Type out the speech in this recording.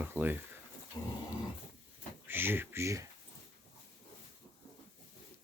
Saxlayıb. Bjü, bjü.